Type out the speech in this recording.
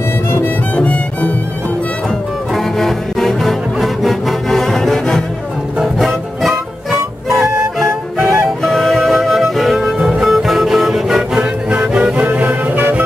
(no speech)